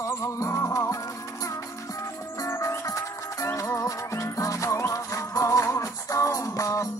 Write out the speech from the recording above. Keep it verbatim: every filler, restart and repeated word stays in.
Alone. Oh, Papa was a rolling stone.